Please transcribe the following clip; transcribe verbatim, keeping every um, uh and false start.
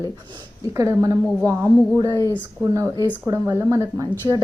ఇక్కడ మనము వాము కూడా వేసుకున్న వేసుకోవడం వల్ల మనకు మంచిగా.